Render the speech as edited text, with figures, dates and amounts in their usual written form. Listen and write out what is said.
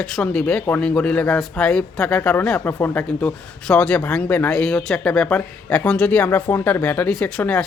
দিবে। Corning gorilla glass 5 থাকার কারণে আপনার ফোনটা কিন্তু সহজে ভাঙবে না, এই হচ্ছে একটা ব্যাপার। এখন যদি আমরা ফোনটার ব্যাটারি সেকশনে আসি।